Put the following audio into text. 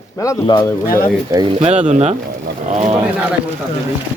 না। মেলা দূর না?